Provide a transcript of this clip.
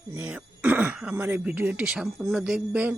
আমার এই ভিডিওটি সম্পূর্ণ দেখবেন।